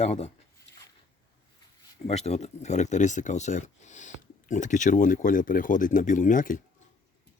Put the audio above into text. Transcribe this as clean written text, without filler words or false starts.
Ягода. Бачите, от характеристика, оце як такий червоний колір переходить на білу м'який.